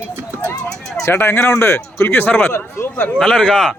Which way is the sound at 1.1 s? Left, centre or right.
Left.